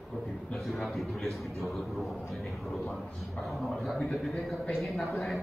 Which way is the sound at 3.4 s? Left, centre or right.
Centre.